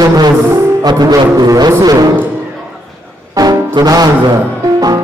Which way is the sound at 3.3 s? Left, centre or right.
Right.